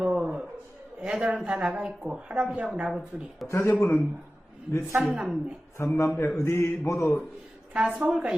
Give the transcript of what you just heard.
애들은 다 나가 있고 할아버지하고 나하고 둘이. 자제분은 몇 삼남매. 삼남매 어디 모두 다 서울 가.